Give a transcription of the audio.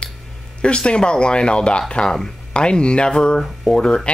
Here's the thing about Lionel.com. I never order